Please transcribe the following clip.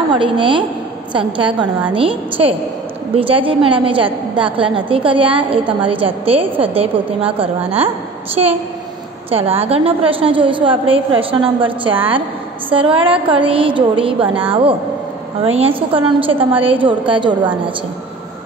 મળીને સંખ્યા ગણવાની છે. બીજા જે મેડમે દાખલા નથી કર્યા એ તમારી જાતે સ્વાધ્યાય પોથીમાં કરવાના છે. ચાલો, આગળનો પ્રશ્ન જોઈશું આપણે. પ્રશ્ન નંબર 4, સરવાળા કરી જોડી બનાવો. હવે અહીંયા શું કરવાનું છે? તમારે જોડકા જોડવાના છે.